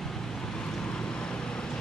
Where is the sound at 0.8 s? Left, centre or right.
Left.